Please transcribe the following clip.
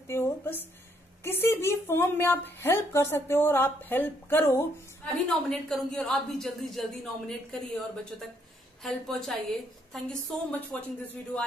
हो, बस किसी भी फॉर्म में आप हेल्प कर सकते हो और आप हेल्प करो। मैं भी नॉमिनेट करूंगी और आप भी जल्दी जल्दी नॉमिनेट करिए और बच्चों तक help पहुंचाइए। Thank you so much watching this video.